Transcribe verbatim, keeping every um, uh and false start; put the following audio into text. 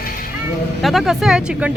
दादा, कसं आहे चिकन?